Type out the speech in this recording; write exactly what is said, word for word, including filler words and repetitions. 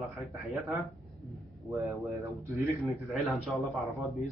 حضرتك تحياتها و- و- وتدعي لك انك تدعي لها ان شاء الله في عرفات بإذن.